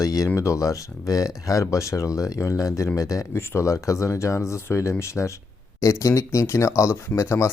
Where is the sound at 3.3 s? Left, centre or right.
Left.